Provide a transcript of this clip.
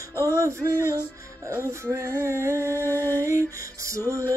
or real afraid. So.